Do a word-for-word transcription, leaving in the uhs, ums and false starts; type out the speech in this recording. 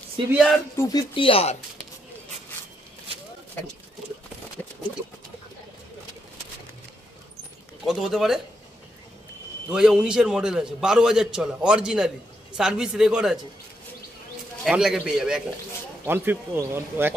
CBR two fifty আর কত হতে পারে? দু হাজার উনিশের মডেল আছে, বারো হাজার চলা, originally service record আছে, এক লাখে পেয়ে যাবে, এক লাখ। One fifty.